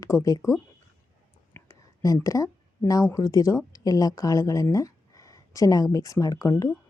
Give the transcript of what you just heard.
ಇಟ್ಕೋಬೇಕು. ನಂತರ ನಾವು ಹುರಿದಿರೋ ಎಲ್ಲ ಕಾಳುಗಳನ್ನು ಚೆನ್ನಾಗಿ ಮಿಕ್ಸ್ ಮಾಡಿಕೊಂಡು.